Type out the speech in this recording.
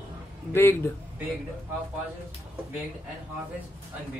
Baked. Baked. Half part is baked and half is unbaked.